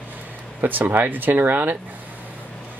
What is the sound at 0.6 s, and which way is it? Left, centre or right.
Speech, right.